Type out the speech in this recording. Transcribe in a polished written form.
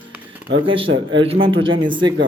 Arkadaşlar, Ercüment Hocam Instagram.